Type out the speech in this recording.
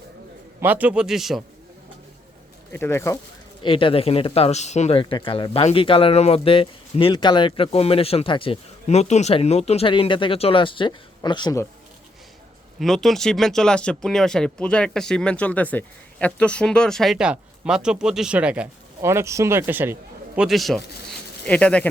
মাত্র 2500। এটা দেখাও, এটা দেখেন, এটা তো আরও সুন্দর একটা কালার, বাঙ্গি কালারের মধ্যে নীল কালার একটা কম্বিনেশন থাকছে। নতুন শাড়ি, নতুন শাড়ি ইন্ডিয়া থেকে চলে আসছে, অনেক সুন্দর নতুন শিপমেন্ট চলে আসছে। পূর্ণিমা শাড়ি, পূজার একটা শিপমেন্ট চলতেছে। এত সুন্দর শাড়িটা মাত্র 2500 টাকা, অনেক সুন্দর একটা শাড়ি, 2500। এটা দেখেন।